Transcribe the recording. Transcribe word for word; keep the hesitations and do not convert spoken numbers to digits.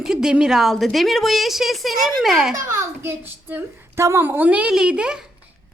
Çünkü Demir aldı. Demir, bu yeşil senin mi? Ben de vazgeçtim. Tamam, o neyliydi?